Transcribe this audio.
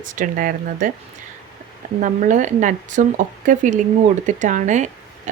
വെച്ചിട്ടുണ്ടായിരുന്നത്. നമ്മൾ നട്ട്സും ഒക്കെ ഫില്ലിങ് കൊടുത്തിട്ടാണ്.